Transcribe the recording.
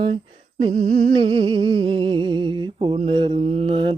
നിന്നെ പുണർന്നതാ.